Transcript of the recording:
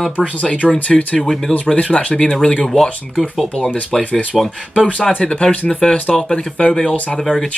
Bristol City drawing 2-2 with Middlesbrough. This one actually being a really good watch, some good football on display for this one. Both sides hit the post in the first half. Benik Afobe also had a very good